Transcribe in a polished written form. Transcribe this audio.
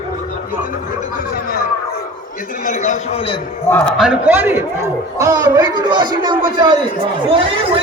ఇతను బిడ్డ చూసామా, ఇతను మనకు అవసరం లేదు అనుకోని ఆ వైకుంఠ వాసుడి దగ్గరికి వచ్చారు. పోయి.